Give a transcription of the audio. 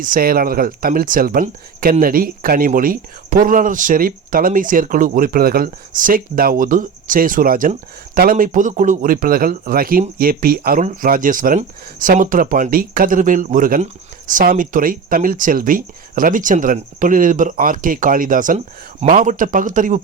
செயலாளர்கள் தமிழ்செல்வன், கென்னடி, கனிமொழி, பொருளாளர் ஷெரீப், தலைமை செயற்குழு உறுப்பினர்கள் ஷேக் தாவூது, சேசுராஜன், தலைமை பொதுக்குழு உறுப்பினர்கள் Rahim, AP Arul, Rajeswaran, Samudrapandi, Kathirvel Murugan, Samithurai, Tamilselvi, Ravichandran, தொழிலதிபர் RK Kalidasan, மாவட்ட பகுத்தறிவு.